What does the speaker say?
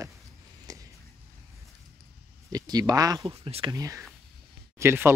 E aqui barro nesse caminho. Que ele falou.